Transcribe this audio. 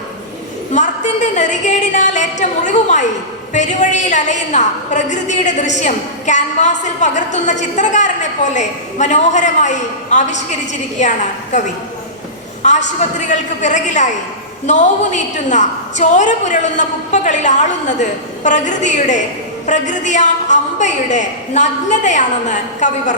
മർത്യന്റെ നെറികേടിനാൽ ഏറ്റ മുറിവുമായി പെരുവഴിയിൽ അലയുന്ന പ്രകൃതിയുടെ ദൃശ്യം ക്യാൻവാസിൽ പകർത്തുന്ന ചിത്രകാരനെ പോലെ മനോഹരമായി ആവിഷ്കരിച്ചിരിക്കുകയാണ് കവി. ആശുപത്രികൾക്ക് പിറകിലായി നോവു നീറ്റുന്ന ചോര പുരളുന്ന കുപ്പകളിൽ ആളുന്നത് പ്രകൃതിയാം അമ്പയുടെ നഗ്നതയാണെന്ന് കവി.